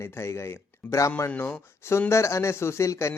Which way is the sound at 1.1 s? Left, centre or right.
Left.